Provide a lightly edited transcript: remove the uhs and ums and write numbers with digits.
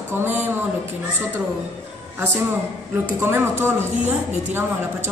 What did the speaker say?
Comemos, lo que nosotros hacemos, lo que comemos todos los días, le tiramos a la Pachamama.